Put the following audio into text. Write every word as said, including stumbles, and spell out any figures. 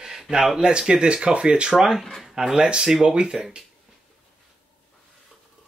Now let's give this coffee a try and let's see what we think.